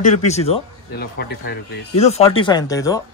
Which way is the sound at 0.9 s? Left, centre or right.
Left.